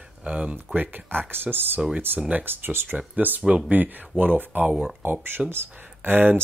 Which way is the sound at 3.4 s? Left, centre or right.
Right.